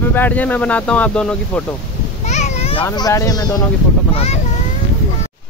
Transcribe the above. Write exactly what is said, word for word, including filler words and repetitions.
बैठ जाए, मैं बनाता हूँ आप दोनों की फोटो। यहाँ पे बैठ जाए, मैं दोनों की फोटो बनाता हूँ।